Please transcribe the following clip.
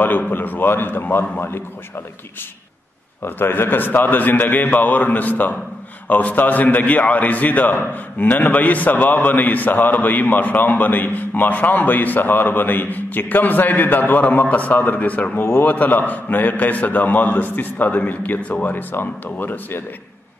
او په لږوالي د مال مالک خوشحاله کیږي. ورته وایي ځکه ستا د زندګۍ باور نسته او ستا زندګي عارضي ده، نن به یې سبا به نه یي، سهار به یې ماښام به نه یي، ماښام به یې سهار به نه یي. چې کم ځای دې دا دوه رمقه صادر دې سړمو ووتله، نو یې قیسه دا مال دستي ستا د ملکیت څه وارثان ته ورسېدی.